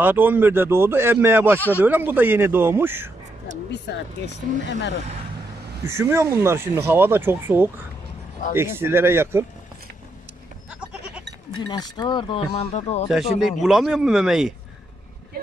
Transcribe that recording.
Saat 11'de doğdu, emmeye başladı öyle mi? Bu da yeni doğmuş. Yani bir saat geçtim emer o. Üşümüyor mu bunlar şimdi? Hava da çok soğuk. Eksilere yakın. Güneş doğurdu, ormanda doğdu. Sen şimdi bulamıyor musun memeyi?